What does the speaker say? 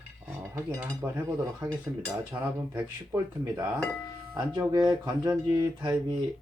확인을 한번 해보도록 하겠습니다. 전압은 110V입니다. 안쪽에 건전지 타입이